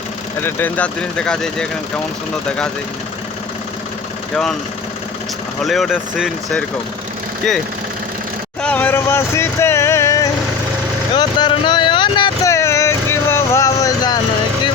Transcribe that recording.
এটা ডেঞ্জার জিনিস দেখা যায় যে এখানে কেমন সুন্দর দেখা যায় এখানে, যেমন হলিউডের সিন সেরকম। কি আমার বাসিতে ও তার নয়নেতে কি ভাব জানো কি।